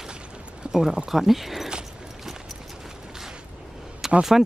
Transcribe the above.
Oder auch gerade nicht. Aber von